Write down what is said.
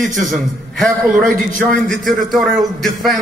Citizens have already joined the territorial defense.